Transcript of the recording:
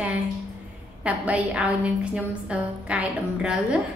ចា ដើម្បីឲ្យនាងខ្ញុំកែតម្រូវ។